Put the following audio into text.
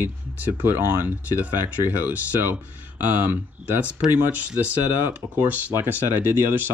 To put on to the factory hose. So that's pretty much the setup. Of course, like I said, I did the other side.